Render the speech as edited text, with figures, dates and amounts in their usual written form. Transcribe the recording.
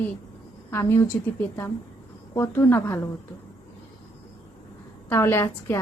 আমিও যদি পেতাম কত না ভালো হতো। তাহলে আজকে।